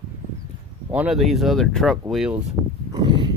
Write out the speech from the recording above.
One of these other truck wheels.